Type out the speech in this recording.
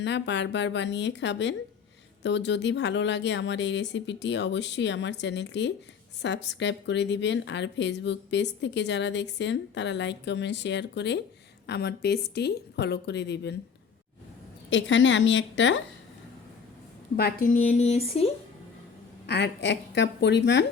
না, বারবার বানিয়ে খাবেন। তো যদি ভালো লাগে আমার এই রেসিপিটি, অবশ্যই আমার চ্যানেলটি সাবস্ক্রাইব করে দিবেন। আর ফেসবুক পেজ থেকে যারা দেখছেন তারা like, comment, share করে আমার পেজটি ফলো করে দিবেন। এখানে আমি একটা বাটি নিয়ে নিয়েছি আর 1 কাপ পরিমাণ।